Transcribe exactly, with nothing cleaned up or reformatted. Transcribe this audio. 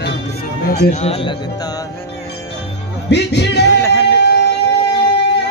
सुहाना लगता है। बिछड़े। दुल्हन।